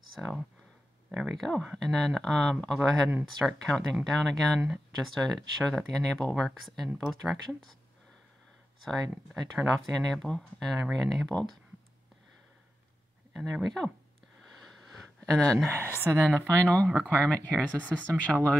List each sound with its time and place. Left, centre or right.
0.1 s speech: centre
8.8 s speech: centre
13.3 s speech: centre
14.4 s sniff: centre
16.1 s speech: right
16.4 s speech: centre